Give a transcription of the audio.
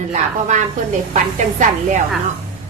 นั่นล่ะ เพราะว่าเพิ่นได้ฝันจังซั่นแล้วเนาะ